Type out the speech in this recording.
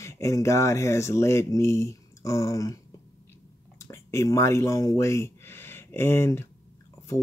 And God has led me a mighty long way. And for